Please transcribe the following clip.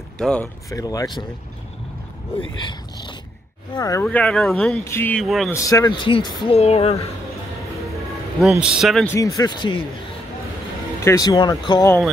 Duh, fatal accident. All right, we got our room key. We're on the 17th floor, room 1715. In case you want to call.